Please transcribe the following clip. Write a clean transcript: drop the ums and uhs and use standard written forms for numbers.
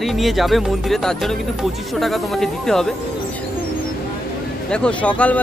নিয়ে যাবে মন্দিরে, তার জন্য কিন্তু 2500 টাকা তোমাকে দিতে হবে। দেখো সকালবেলা।